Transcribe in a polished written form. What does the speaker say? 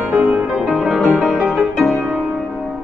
(no speech)